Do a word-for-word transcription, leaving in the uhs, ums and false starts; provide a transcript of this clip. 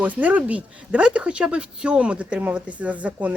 Не робіть. Давайте хоча б в цьому дотримуватися закону.